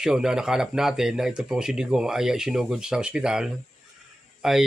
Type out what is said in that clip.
Na nakalap natin na ito po si Digong ay sinugod sa ospital ay.